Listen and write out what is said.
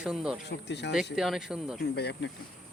সুন্দর, শক্তি, সাহসী। দেখতে অনেক সুন্দর। ভাই, আপনি একটা।